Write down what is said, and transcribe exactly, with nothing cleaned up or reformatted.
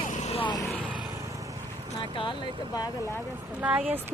నా కాళ్ళు అయితే బాగా లాగేస్తాను. లాగేస్తుంది.